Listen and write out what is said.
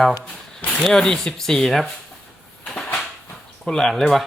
นี่ LD 14 นะครับ คนละอันเลยวะ